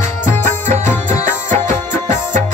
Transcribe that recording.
(no speech)